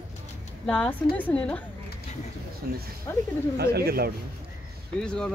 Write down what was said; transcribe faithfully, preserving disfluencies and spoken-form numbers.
ला, सुन्दै सुनेन। अलिकति ठुलो। अलिकति लाउड। फिनिस गर्नु।